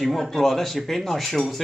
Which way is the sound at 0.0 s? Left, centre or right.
Centre.